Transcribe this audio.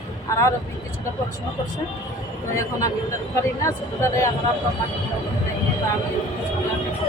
আর আরবি কিছুটা পড়াশোনা করছে। তো এখন আমি ওটা পারি না, ছোটোটারে আমার আব্বা মা দেখে বা আমি।